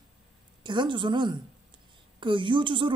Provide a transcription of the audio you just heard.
계산 주소는 그 유효 주소를.